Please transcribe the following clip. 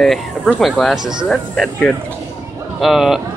I broke my glasses, so that's good.